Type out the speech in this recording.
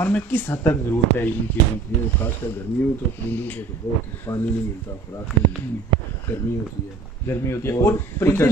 में किस हद तक ज़रूरत है इन चीज़ों की? ये खासकर गर्मियों में तो परिंदों को तो बहुत पानी नहीं मिलता, खुराक नहीं मिलती, गर्मी होती है। गर्मी होती है और परिंदे।